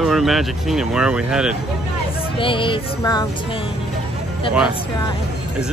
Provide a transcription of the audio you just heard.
We're in Magic Kingdom. Where are we headed? Space Mountain. The best ride. Is